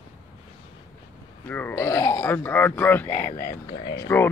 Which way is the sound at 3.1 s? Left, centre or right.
Left.